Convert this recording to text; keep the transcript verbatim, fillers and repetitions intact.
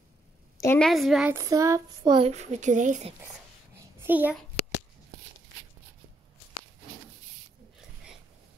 And that's wraps up for, for today's episode. See ya.